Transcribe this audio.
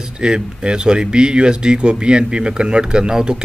BUSD को BNB में convert करना हो तो।